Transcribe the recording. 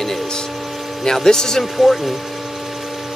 Is. Now this is important.